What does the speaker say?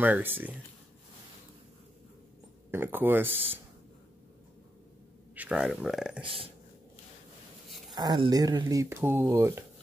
Mercy. And of course, Strident Blast. I literally pulled.